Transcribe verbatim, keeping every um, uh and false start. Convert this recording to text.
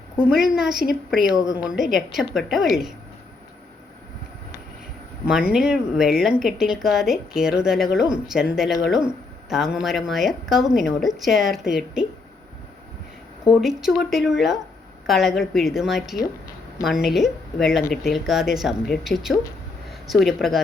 കുമിൾനാശിനി പ്രയോഗം കൊണ്ട് രക്ഷപ്പെട്ട വള്ളി. മണ്ണിൽ വെള്ളം കെട്ടിനിൽക്കാതെ കേറുതലകളും ചെന്തലകളും താങ്ങുമരമായ കവുങ്ങിനോട് ചേർത്ത് കെട്ടി. കൊടിച്ചുവട്ടിലുള്ള കളകൾ പിഴുതുമാറ്റിയും മണ്ണിൽ വെള്ളം കെട്ടി നിൽക്കാതെ സംരക്ഷിച്ചു. സൂര്യപ്രകാശം.